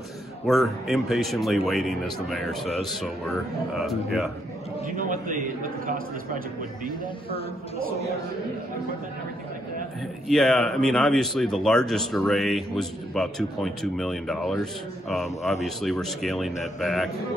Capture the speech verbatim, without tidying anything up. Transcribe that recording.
We're impatiently waiting, as the mayor says, so we're, uh, yeah. Do you know what the what the cost of this project would be then for the solar equipment and everything like that? Yeah, I mean, obviously the largest array was about two point two million dollars. Um, obviously, we're scaling that back.